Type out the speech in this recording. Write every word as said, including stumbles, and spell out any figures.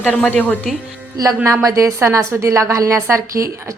मध्ये होती. लग्नामध्ये सणासुदीला घालण्यासारखी.